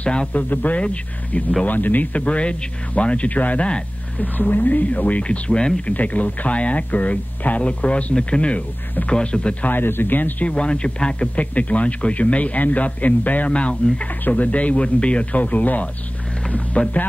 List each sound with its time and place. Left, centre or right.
0.0 s speech: left
0.4 s speech: left
1.7 s speech: left
2.1 s speech: left
5.2 s speech: left
5.9 s speech: left
9.7 s speech: left
10.5 s speech: left
11.3 s speech: left
13.5 s speech: left